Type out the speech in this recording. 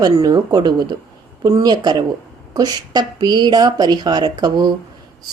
ಕೊಡುವುದು, ಪುಣ್ಯಕರವು, ಕುಷ್ಠ ಪೀಡಾ ಪರಿಹಾರಕವು.